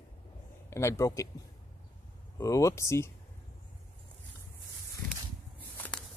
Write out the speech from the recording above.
And I broke it. Whoopsie.